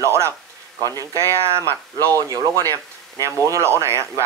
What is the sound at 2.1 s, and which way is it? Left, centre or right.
A man's voice, right.